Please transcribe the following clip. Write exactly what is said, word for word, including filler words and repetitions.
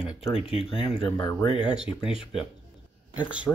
At thirty-two grams, driven by Ray X, he finished fifth. X three.